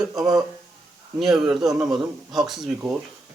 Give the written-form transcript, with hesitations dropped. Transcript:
Ama niye verdi anlamadım. Haksız bir gol.